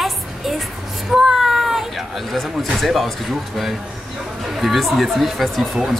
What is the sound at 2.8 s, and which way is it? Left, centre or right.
Speech, centre.